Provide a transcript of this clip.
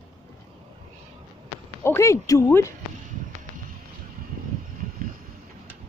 Okay, dude.